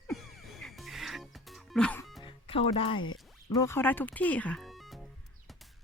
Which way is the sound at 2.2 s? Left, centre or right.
Centre.